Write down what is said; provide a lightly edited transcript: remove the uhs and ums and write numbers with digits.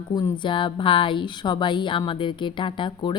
গুঞ্জা ভাই সবাই আমাদেরকে টাটা করে।